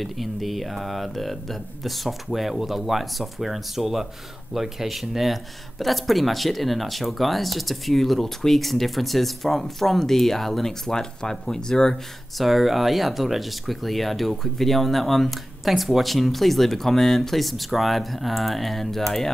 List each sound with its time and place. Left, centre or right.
0.0 s speech: centre
10.9 s speech: centre
12.4 s speech: centre